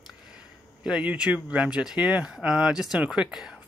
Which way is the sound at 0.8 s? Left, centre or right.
Centre.